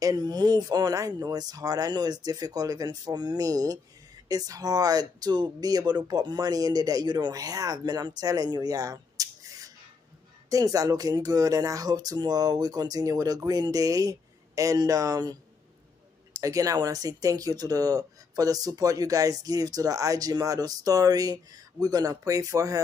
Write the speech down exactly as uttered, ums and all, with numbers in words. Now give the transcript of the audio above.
And move on. I know it's hard. I know it's difficult even for me. It's hard to be able to put money in there that you don't have, man. I'm telling you, yeah. Things are looking good, and I hope tomorrow we continue with a green day. And um, again, I want to say thank you to the for the support you guys give to the I G model story. We're gonna pray for her.